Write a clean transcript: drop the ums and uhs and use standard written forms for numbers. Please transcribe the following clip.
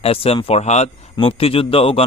SM Farhad, মুক্তিযুদ্ধ ও।